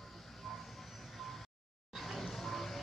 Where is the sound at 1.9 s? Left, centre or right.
Centre.